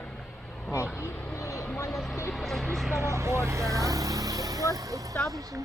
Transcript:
Монастырь Французского ордера. It was established in